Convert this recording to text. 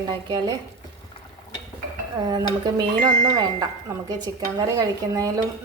ഉണ്ടാക്കിയാൽ നമുക്ക് മീനൊന്നും വേണ്ട. നമുക്ക് ചിക്കൻ കറി കഴിക്കുന്നതിലും.